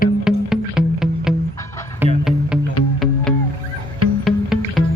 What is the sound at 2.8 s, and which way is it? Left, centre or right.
Music, left.